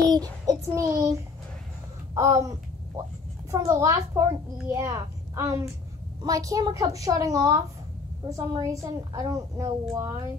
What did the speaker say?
It's me. From the last part, yeah. My camera kept shutting off for some reason. I don't know why.